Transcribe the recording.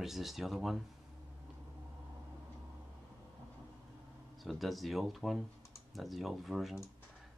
Is this the other one? So that's the old one, that's the old version.